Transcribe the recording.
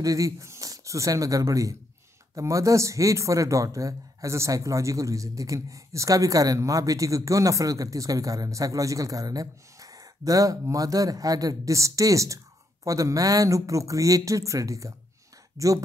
Lady Susan में गड़बड़ी है। The mother's hate for a daughter has a psychological reason. लेकिन इसका भी कारण, माँ बेटी को क्यों नफरत करती है, इसका भी कारण है, साइकोलॉजिकल कारण है। The mother had a distaste for the man who procreated Frederica. जो